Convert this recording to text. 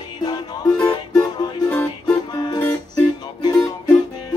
Sino que no me olvido.